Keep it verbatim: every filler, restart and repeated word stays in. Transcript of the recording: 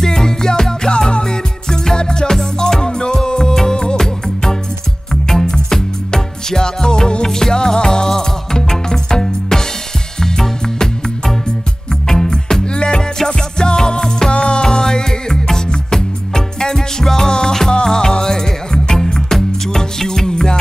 They are coming to let us all know Jehovah. Let us stop fight and try to unite.